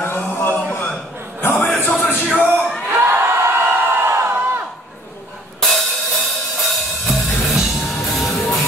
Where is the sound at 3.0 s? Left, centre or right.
Right.